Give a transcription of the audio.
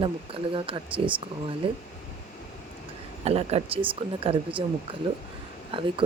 ముక్కలుగా కట్ చేసుకోవాలి. అలా కట్ చేసుకున్న కర్బూజా ముక్కలు అవి.